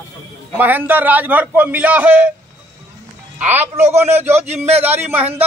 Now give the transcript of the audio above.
महेंद्र राजभर को मिला है। आप लोगों ने जो जिम्मेदारी महेंद्र